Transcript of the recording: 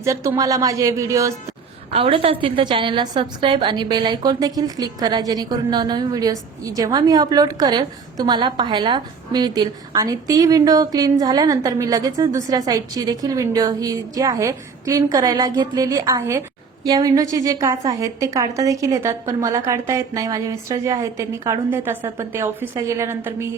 जर तुम्हाला माझे व्हिडिओज आवडत असतील तर चॅनलला सबस्क्राईब आणि बेल आयकॉन देखील क्लिक करा, जेणेकरून नवनवीन व्हिडिओज जेव्हा मी अपलोड करेल तुम्हाला पाहायला मिळतील. आणि ती विंडो क्लीन झाल्यानंतर मी लगेचच दुसऱ्या साईडची देखील विंडो ही जी आहे क्लीन करायला घेतलेली आहे. या विंडोचे जे काच आहेत ते काढता देखील येतात, पण मला काढता येत नाही. माझे मिस्टर जे आहेत त्यांनी काढून देत असतात, पण ते ऑफिसला गेल्यानंतर मी.